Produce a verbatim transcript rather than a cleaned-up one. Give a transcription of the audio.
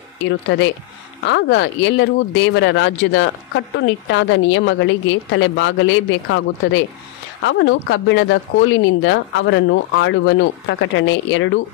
ಇರುತ್ತದೆ. ಆಗ ಎಲ್ಲರೂ ದೇವರ ರಾಜ್ಯದ ಕಟ್ಟುನಿಟ್ಟಾದ ನಿಯಮಗಳಿಗೆ ತಲೆಬಾಗಲೇಬೇಕಾಗುತ್ತದೆ. ಅವನು ಕಬ್ಬಿಣದ ಕೋಲಿನಿಂದ ಅವರನ್ನು ಆಳುವನು. ಪ್ರಕಟಣೆ ಎರಡು.